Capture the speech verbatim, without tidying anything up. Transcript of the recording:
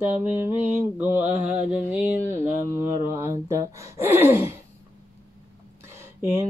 منكم أحد إلا امرأته.